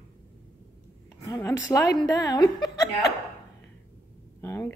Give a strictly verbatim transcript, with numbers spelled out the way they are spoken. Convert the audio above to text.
I'm, I'm sliding down. No. I'm